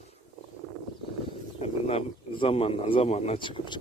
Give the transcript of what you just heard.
Bunlar zamanla zamanla çıkıp.